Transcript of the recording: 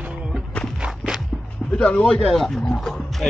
Mitä nyt oikein? Ei.